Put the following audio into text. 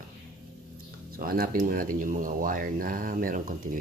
So, hanapin muna natin yung mga wire na merong continuity.